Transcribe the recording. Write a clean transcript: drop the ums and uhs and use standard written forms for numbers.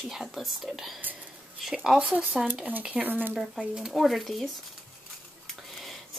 She had listed. She also sent, and I can't remember if I even ordered these,